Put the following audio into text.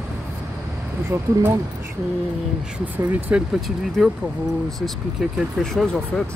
Bonjour tout le monde, je vous fais vite fait une petite vidéo pour vous expliquer quelque chose en fait.